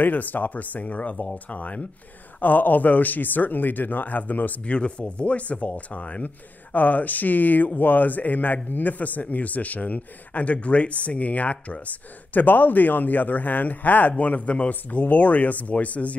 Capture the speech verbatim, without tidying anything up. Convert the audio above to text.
Greatest opera singer of all time, uh, although she certainly did not have the most beautiful voice of all time. Uh, she was a magnificent musician and a great singing actress. Tebaldi, on the other hand, had one of the most glorious voices.